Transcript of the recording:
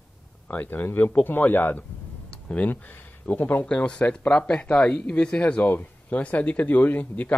Aí, tá vendo? Veio um pouco molhado. Tá vendo? Eu vou comprar um canhão 7 para apertar aí e ver se resolve. Então essa é a dica de hoje, hein? Dica.